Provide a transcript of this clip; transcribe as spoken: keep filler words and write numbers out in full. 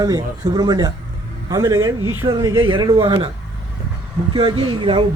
ಸ್ವಾಮಿ ಸುಬ್ರಹ್ಮಣ್ಯ. ಆಮೇಲೆ ಈಶ್ವರನಿಗೆ ಎರಡು ವಾಹನ. ಮುಖ್ಯವಾಗಿ ಈಗ ನಾವು.